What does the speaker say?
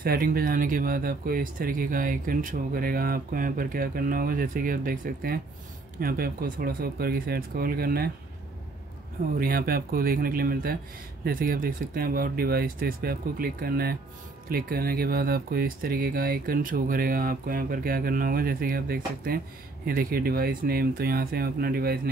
Setting पे जाने के बाद आपको इस तरीके का आइकन शो करेगा। आपको यहाँ पर क्या करना होगा, जैसे कि आप देख सकते हैं यहाँ पे आपको थोड़ा सा ऊपर की साइड स्क्रॉल करना है और यहाँ पे आपको देखने के लिए मिलता है, जैसे कि आप देख सकते हैं अबाउट डिवाइस, तो इस पर आपको क्लिक करना है। क्लिक करने के बाद आपको इस तरीके का आइकन शो करेगा। आपको यहाँ पर क्या करना होगा, जैसे कि आप देख सकते हैं ये देखिए डिवाइस नेम, तो यहाँ से अपना डिवाइस नेम।